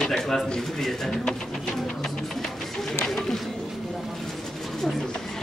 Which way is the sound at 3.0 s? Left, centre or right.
Centre.